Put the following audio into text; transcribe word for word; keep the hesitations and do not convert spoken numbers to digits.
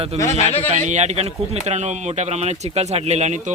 तुम्ही या ठिकाणी या ठिकाणी खूप मित्रांनो मोठ्या प्रमाणात चिखल साठलेला आणि तो.